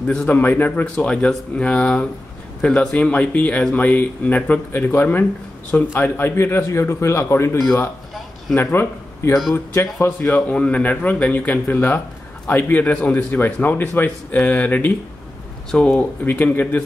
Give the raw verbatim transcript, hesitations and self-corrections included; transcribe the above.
This is the my network, so I just uh, fill the same I P as my network requirement. So I P address you have to fill according to your network. You have to check first your own network, then you can fill the I P address on this device. Now this device uh, ready, so we can get this.